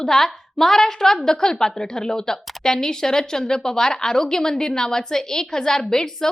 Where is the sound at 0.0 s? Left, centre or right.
Centre.